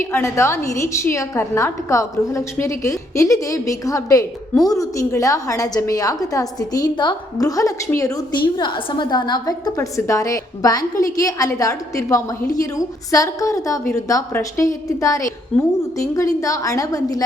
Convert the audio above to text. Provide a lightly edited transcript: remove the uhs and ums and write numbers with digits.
ಹಣದ ನಿರೀಕ್ಷೆಯ ಕರ್ನಾಟಕ ಗೃಹಲಕ್ಷ್ಮಿಯರಿಗೆ ಇಲ್ಲಿದೆ ಬಿಗ್ ಅಪ್ಡೇಟ್. 3 ತಿಂಗಳ ಹಣ ಜಮೆಯಾಗದ ಸ್ಥಿತಿಯಿಂದ ಗೃಹಲಕ್ಷ್ಮಿಯರು ತೀವ್ರ ಅಸಮಾಧಾನ ವ್ಯಕ್ತಪಡಿಸಿದ್ದಾರೆ. ಬ್ಯಾಂಕ್ಗಳಿಗೆ ಅಲೆದಾಡುತ್ತಿರುವ ಮಹಿಳೆಯರು ಸರ್ಕಾರದ ವಿರುದ್ಧ ಪ್ರಶ್ನೆ ಎತ್ತಿದ್ದಾರೆ. 3 ತಿಂಗಳಿಂದ ಹಣ ಬಂದಿಲ್ಲ.